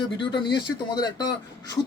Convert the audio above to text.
ভিডিওটা নিয়ে এসেছি তোমাদের একটা।